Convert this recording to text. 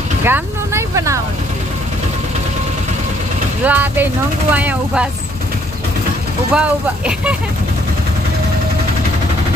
ગામનું નહીં બનાવવાનું. જો આ બે નંગુ અહીંયા ઊભા ઊભા ઊભા.